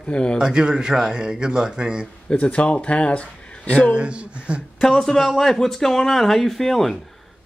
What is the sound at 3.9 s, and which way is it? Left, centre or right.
Speech, right.